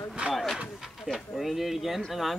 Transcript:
Alright, here, we're gonna do it again, and I'm